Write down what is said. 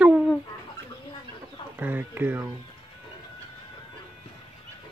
Kekeo.